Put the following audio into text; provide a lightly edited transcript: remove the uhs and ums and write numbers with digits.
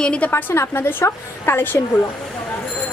নিয়ে নিতে পারছেন আপনাদের সব কালেকশনগুলো।